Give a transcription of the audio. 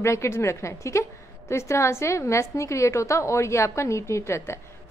Brackets में रखना है, ठीक है। तो इस तरह से मैस नहीं क्रिएट होता और ये आपका नीट नीट रहता है।